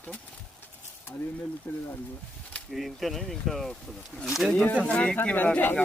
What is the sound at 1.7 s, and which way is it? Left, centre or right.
Speech, left.